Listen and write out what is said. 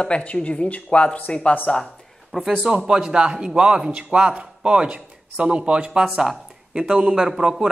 Pertinho de 24 sem passar. Professor, pode dar igual a 24? Pode, só não pode passar. Então, o número procurado.